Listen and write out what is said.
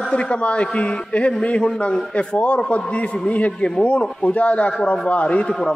ކަމާއެކީ އެހެން މީހުންނަށް އެ ފޯރުކޮށްދީފި މީހެއްގެ މޫނު އުޖާލާ ކުރައްވާ ރީތި ކުރައްވާ.